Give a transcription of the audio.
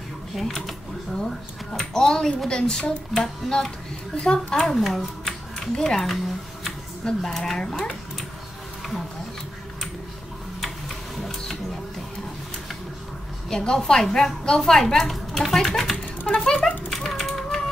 Okay, so only wooden sword, but not. We have armor, good armor, not bad armor. No, guys. Let's see what they have. Yeah, go fight, bro. Go fight, bro. Wanna fight, bro? Wanna fight, bro?